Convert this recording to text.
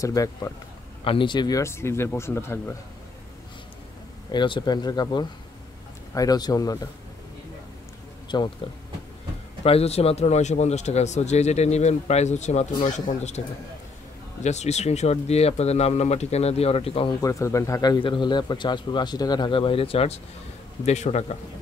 Back part, আর নিচে viewers স্লিভসের পোর্শনটা থাকবে। এটা হচ্ছে প্যান্টের কাপড়, আর এটা হচ্ছে ওড়নাটা। চমৎকার। প্রাইস হচ্ছে মাত্র 950 টাকা। সো যে যেটা নেবেন প্রাইস হচ্ছে মাত্র 950 টাকা। জাস্ট স্ক্রিনশট দিয়ে আপনাদের নাম, নাম্বার, ঠিকানা দিয়ে অর্ডারটি কনফার্ম করে ফেলবেন। ঢাকার ভিতরে হলে আপনার চার্জ পড়বে 80 টাকা, ঢাকার বাইরে চার্জ 150 টাকা।